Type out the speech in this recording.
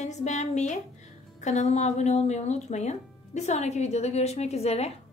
Beğenmeyi, kanalıma abone olmayı unutmayın. Bir sonraki videoda görüşmek üzere.